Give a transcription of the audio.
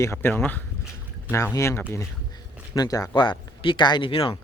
ครับพี่น้องเนาะ หนาวแฮงครับปีนี้ เนื่องจากว่าปีกายนี่พี่น้อง